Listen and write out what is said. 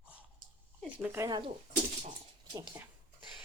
I zmykaj na dół. O, pięknie.